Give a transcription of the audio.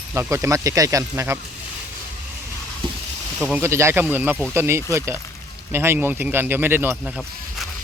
เราก็จะมัดใกล้ๆกันนะครับ ก็ผมก็จะย้ายข้ามหมื่นมาผูกต้นนี้เพื่อจะไม่ให้งวงถึงกันเดี๋ยวไม่ได้นอนนะครับ